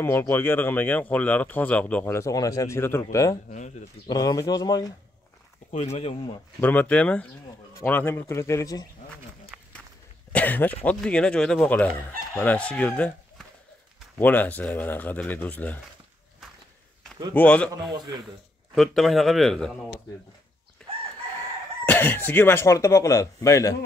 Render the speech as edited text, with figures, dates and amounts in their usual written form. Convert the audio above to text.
Mol polga irg'imagan, qo'llari toza, xudo xolasa, onasi ham seda turibdi. Irg'irmikan o'zi molga? Qo'yilmagan umuman. Bir martami? Onasini bir ko'rsataylikchi. Mana shu oddiygina joyda boqiladi. Mana sigirni bolasi, mana qadrli do'stlar. Bu hozir Novvos berdi. To'rtta mana shunaqa berdi. Novvos berdi. Sigir mana shu holatda boqiladi, mayli.